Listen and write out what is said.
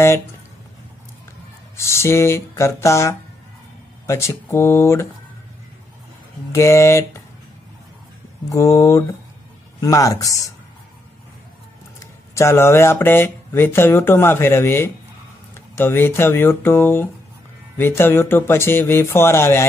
શી કર્તા, પછી could get good marks. ચાલો, હવે આપણે with view ટુમાં ફેરવીએ તો with view to, with view to પછી વી ફોર આવે.